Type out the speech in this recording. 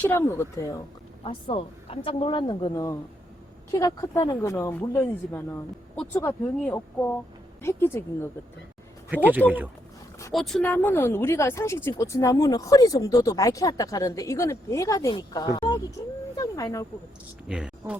실한 것 같아요. 왔어. 깜짝 놀랐는 거는 키가 컸다는 거는 물론이지만은 고추가 병이 없고 획기적인 것 같아. 획기적이죠. 고추나무는 우리가 상식적 고추나무는 허리 정도도 많이 키웠다 하는데 이거는 배가 되니까 수확이 굉장히 많이 나올 것 같아요. 예.